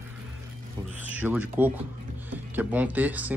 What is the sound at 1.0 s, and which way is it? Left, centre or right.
Speech, centre.